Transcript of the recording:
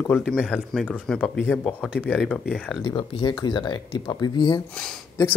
Quality में, health में, growth में पपी है। बहुत ही प्यारी पपी है, हेल्दी पपी है, कोई ज़्यादा एक्टिव पपी भी है। देख।